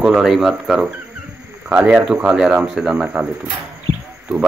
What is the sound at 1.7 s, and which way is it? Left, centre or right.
Speech, centre.